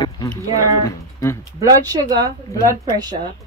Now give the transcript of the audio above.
Your blood sugar, blood pressure.